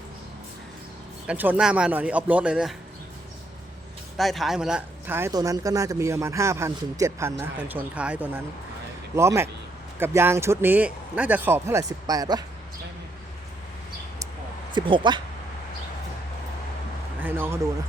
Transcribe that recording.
กันชนหน้ามาหน่อยนี่ออฟโรดเลยเนี่ย ได้ท้ายมาละ ท้ายตัวนั้นก็น่าจะมีประมาณ 5,000 ถึง 7,000 นะ กันชนท้ายตัวนั้น ล้อแม็กกับยางชุดนี้น่าจะขอบเท่าไหร่ 18ปะ16ปะ ให้น้องเขาดูนะ